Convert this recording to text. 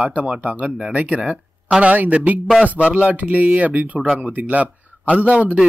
காட்ட மாட்டாங்கன்னு நினைக்கிறேன். ஆனா இந்த பிக் பாஸ் வரலாற்றிலேயே அப்படின்னு சொல்றாங்க பாத்தீங்களா, அதுதான் வந்துட்டு.